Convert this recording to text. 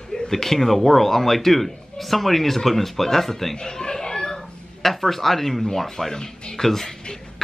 The king of the world. I'm like, dude, somebody needs to put him in his place. That's the thing. At first, I didn't even want to fight him because